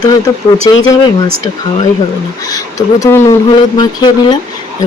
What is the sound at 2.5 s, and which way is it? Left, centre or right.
Speech, centre.